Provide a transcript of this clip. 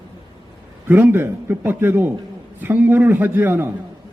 그런데 뜻밖에도 상고를 하지 않아.